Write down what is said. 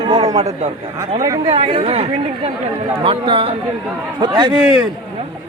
বড় মাঠের দরকার। আমরা কিন্তু আগের ডিফেন্ডিং চ্যাম্পিয়ন। মাঠটা সত্যি।